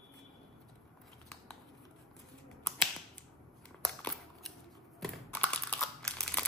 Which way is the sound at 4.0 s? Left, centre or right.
Centre.